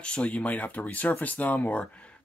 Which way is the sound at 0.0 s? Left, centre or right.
Centre.